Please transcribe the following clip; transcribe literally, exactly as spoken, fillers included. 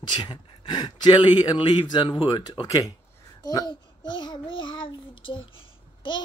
Jelly and leaves and wood. Okay. They, they have, we have, they.